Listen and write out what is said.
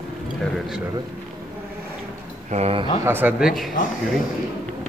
Tayyorgarliklari. Asadbek, yuring.